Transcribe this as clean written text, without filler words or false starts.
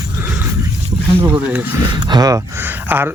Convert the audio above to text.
খুব সুন্দর করে। হ্যাঁ, আর।